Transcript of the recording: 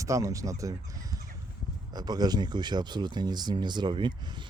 Stanąć na tym bagażniku i się absolutnie nic z nim nie zrobi.